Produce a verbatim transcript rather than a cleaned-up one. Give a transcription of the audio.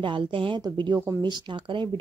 डालते हैं, तो वीडियो को मिस ना करें।